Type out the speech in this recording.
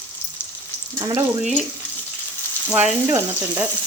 നമ്മുടെ ഉള്ളി വഴണ്ട് വന്നിട്ടുണ്ട്.